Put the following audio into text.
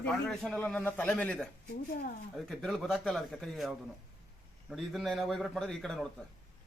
Concentration ಎಲ್ಲ ನನ್ನ ತಲೆ ಮೇಲಿದೆ. ಅದಕ್ಕೆ ಬೆರಳು ಗೊತ್ತಾಗ್ತಾ ಇಲ್ಲ, ಅದಕ್ಕೆ ಕೈ ಯಾವ್ದು. ನೋಡಿ, ಇದನ್ನ ಏನೋ ವೈಬ್ರೇಟ್ ಮಾಡಿದ್ರೆ ಈ ಕಡೆ ನೋಡುತ್ತೆ.